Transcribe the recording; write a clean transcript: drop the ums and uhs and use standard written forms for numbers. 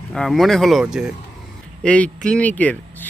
মনে হলো যে এই ক্লিনিকের।